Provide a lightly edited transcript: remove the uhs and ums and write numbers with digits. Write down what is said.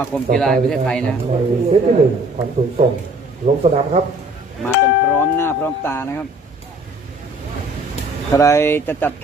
คมกีฬาแห่งประเทศไทยนะ ในเซตที่1ขวัญถุงส่งลงสนามครับ มากันพร้อมหน้าพร้อมตานะครับ ใครจะจัด